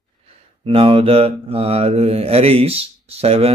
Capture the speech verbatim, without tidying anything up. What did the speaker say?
Now the uh, array is seven.